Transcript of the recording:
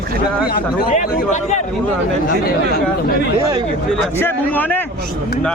या सर्व उमेदवारांना निवडून आणण्याची भूमिका आम्ही घेतलेली आहे.